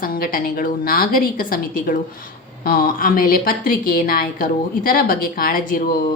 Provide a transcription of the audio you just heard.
ಸಂಘಟನೆಗಳು, ನಾಗರಿಕ ಸಮಿತಿಗಳು, ಆಮೇಲೆ ಪತ್ರಿಕೆ ನಾಯಕರು, ಇದರ ಬಗ್ಗೆ ಕಾಳಜಿ ಇರುವ.